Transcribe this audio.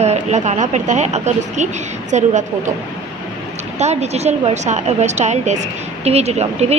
लगाना पड़ता है अगर उसकी ज़रूरत हो तो। The digital versatile disc DVD-ROM।